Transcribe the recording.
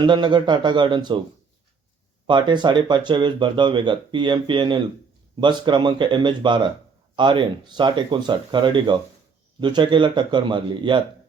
Chandannagar Tata garden चौक पहाटे 5:30च्या वेळेस भरधाव वेगात PMPNL बस क्रमांक MH 12 RN 6059 Kharadigaon दुचाकीला टक्कर मारली. यात.